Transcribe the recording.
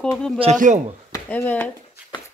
Korktum biraz. Çekiyor mu? Evet.